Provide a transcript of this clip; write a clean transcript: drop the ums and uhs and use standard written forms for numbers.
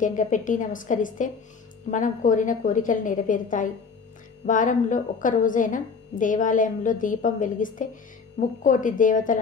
పెట్టి నమస్కరిస్తే మనం కోరిన కోరికలు నెరవేరుతాయి. వారంలో ఒక్క రోజైనా దేవాలయంలో దీపం వెలిగిస్తే ముక్కోటి దేవతల.